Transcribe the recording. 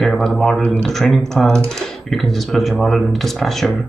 Care about the model in the training file. You can just build your model in the dispatcher.